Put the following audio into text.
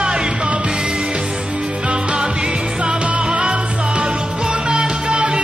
Ay tabis ng ating samahan sa lungkot at.